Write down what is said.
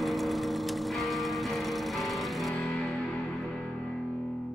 (no speech)